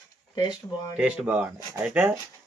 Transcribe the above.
Taste బాగుంది. Taste బాగుంది. అయితే.